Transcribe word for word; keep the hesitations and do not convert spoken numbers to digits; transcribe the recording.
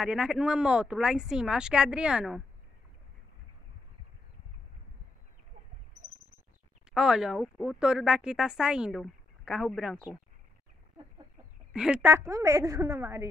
Maria, na, numa moto lá em cima. Acho que é Adriano. Olha, o, o touro daqui tá saindo. Carro branco. Ele tá com medo, Dona Maria.